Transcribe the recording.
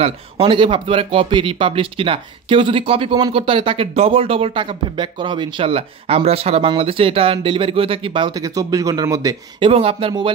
অনেকেই ভাবতে পারে কপি রিপাবলিশড কিনা, কেউ যদি কপি প্রমাণ করতে পারে তাকে ডবল ডবল টাকা ব্যাক করা হবে ইনশাল্লাহ। আমরা সারা বাংলাদেশে এটা ডেলিভারি করে থাকি 12 থেকে 24 ঘন্টার মধ্যে এবং আপনার মোবাইল।